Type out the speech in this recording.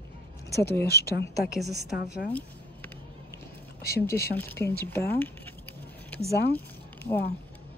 Co tu jeszcze? Takie zestawy. 85B za... Wow.